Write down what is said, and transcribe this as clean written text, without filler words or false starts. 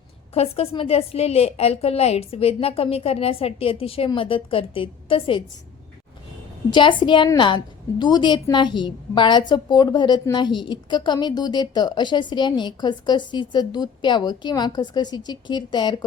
खसखसमध्ये असलेले अल्कलॉइड्स वेदना कमी करण्यासाठी अतिशय मदत करते. तसेच ज्या स्त्रियांना दूध येत नाही, बाळाचं पोट भरत नाही, इतकं कमी दूध येतं, अशा स्त्रियांनी खसखसीचं दूध प्यावं किंवा खसखसीची खीर तयार.